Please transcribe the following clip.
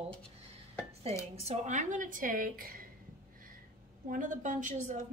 Thing. So I'm going to take one of the bunches of